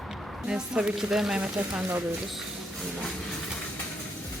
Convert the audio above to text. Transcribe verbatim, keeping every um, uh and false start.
Neyse, tabii ki de Mehmet Efendi alıyoruz.